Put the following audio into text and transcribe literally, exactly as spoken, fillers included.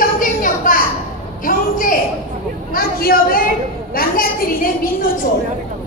경쟁력과 경제와 기업을 망가뜨리는 민노총.